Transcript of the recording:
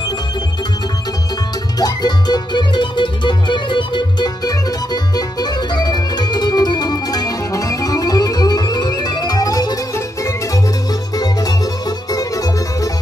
(no speech)